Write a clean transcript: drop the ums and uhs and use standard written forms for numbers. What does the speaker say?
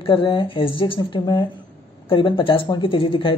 कर रहे हैं। SGX Nifty में करीबन 50 पॉइंट की तेजी दिखाई।